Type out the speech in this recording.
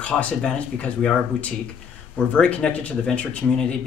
Cost advantage because we are a boutique. We're very connected to the venture community.